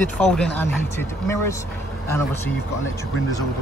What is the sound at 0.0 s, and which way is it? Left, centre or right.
Speech, centre.